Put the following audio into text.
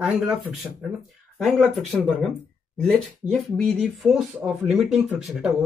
Angle of friction. Angle of friction பாருங்க. Let F be the force of limiting friction.